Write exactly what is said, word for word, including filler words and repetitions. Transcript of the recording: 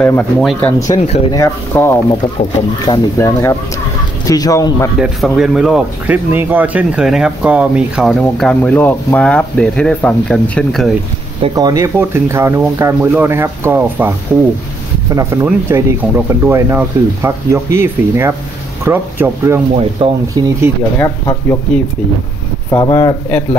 หมัดมวยกันเช่นเคยนะครับ ก็มาพบกับผมกันอีกแล้วนะครับ ที่ช่องหมัดเด็ดสังเวียนมวยโลก คลิปนี้ก็เช่นเคยนะครับ ก็มีข่าวในวงการมวยโลกมาอัปเดตให้ได้ฟังกันเช่นเคย แต่ก่อนที่จะพูดถึงข่าวในวงการมวยโลกนะครับ ก็ฝากผู้สนับสนุนใจดีของเรากันด้วยนั่นก็คือพักยกยี่ฝีนะครับ ครบจบเรื่องมวยต้องที่นี่ที่เดียวนะครับ พักยกยี่ฝี สามารถแอด